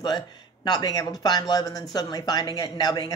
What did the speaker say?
The not being able to find love and then suddenly finding it and now being a